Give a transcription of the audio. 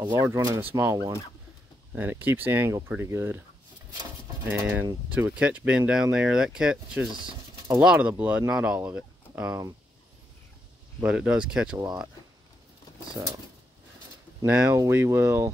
A large one and a small one, and it keeps the angle pretty good. And to a catch bin down there, that catches a lot of the blood, not all of it, but it does catch a lot. So now we will